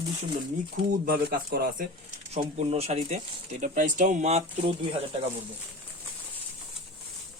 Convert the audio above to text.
সুন্দর নিখুঁত ভাবে কাজ করা আছে সম্পূর্ণ শাড়িতে। তো এটা প্রাইসটাও মাত্র 2000 টাকা পড়বে।